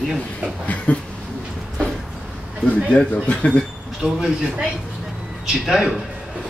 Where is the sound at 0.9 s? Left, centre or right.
Left.